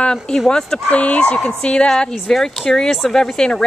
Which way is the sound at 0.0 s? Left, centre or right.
Centre.